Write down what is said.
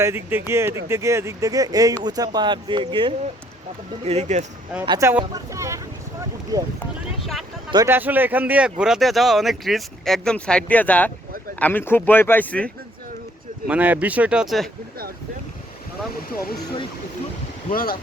এদিক দিয়ে গিয়ে, এদিক দিয়ে গিয়ে, এদিক দিয়ে গিয়ে, এই উঁচা পাহাড় দিয়ে গিয়ে এদিক দিয়ে। আচ্ছা, তো এটা আসলে এখান দিয়ে ঘোড়া দিয়ে যাওয়া অনেক রিস্ক, একদম সাইড দিয়ে যা। আমি খুব ভয় পাইছি। মানে বিষয়টা হচ্ছে তারা হচ্ছে অবশ্যই কিছু ঘোড়া।